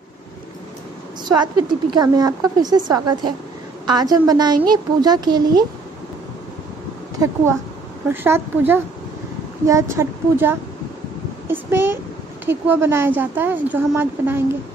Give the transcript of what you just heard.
स्वाद विद दीपिका में आपका फिर से स्वागत है। आज हम बनाएंगे पूजा के लिए ठेकुआ। प्रसाद पूजा या छठ पूजा, इसमें ठेकुआ बनाया जाता है जो हम आज बनाएंगे।